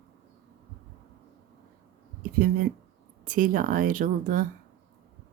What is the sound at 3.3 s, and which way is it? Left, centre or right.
Speech, right.